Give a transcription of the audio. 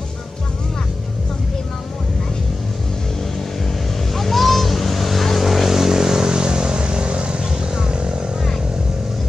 ចង់ងាប់ខ្ញុំសុំគេមកមុនណា។